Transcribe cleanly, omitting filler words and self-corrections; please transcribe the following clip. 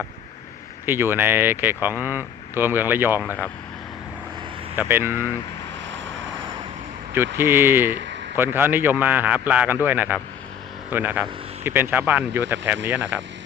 ที่อยู่ในเขตของตัวเมืองระยองนะครับ จะเป็น จุดที่คนเขานิยมมาหาปลากันด้วยนะครับ นู่นนะครับ ที่เป็นชาวบ้านอยู่แถบๆนี้นะครับ